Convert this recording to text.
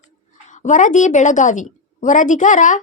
ವರದಿ ಬೆಳಗಾವಿ. ವರದಿಗಾರ.